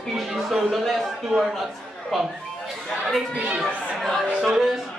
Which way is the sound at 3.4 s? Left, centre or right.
Right.